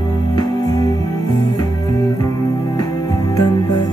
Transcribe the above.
Tanpa.